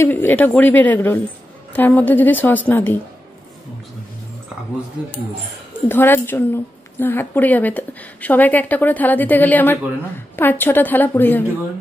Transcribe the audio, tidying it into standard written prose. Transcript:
এটা গরিবের এগরোল, তার মধ্যে যদি সস না দিই, কাগজ দিয়ে কি হবে? ধরার জন্য না, হাত পুড়ে যাবে। সবাইকে একটা করে থালা দিতে গেলে আমার 5-6টা থালা পুড়ে যাবে।